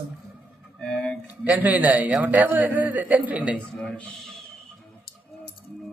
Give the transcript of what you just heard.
এক। টেনশনই নাই আমার, টেনশনই নাই। 6, 7, 8, 9।